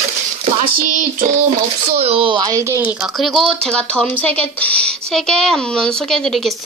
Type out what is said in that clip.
맛이 좀 없어요, 알갱이가. 그리고 제가 덤 3개 한번 소개해드리겠습니다.